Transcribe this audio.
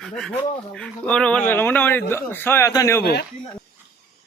বড় বড় মোটামুটি 6 হাত নেবো।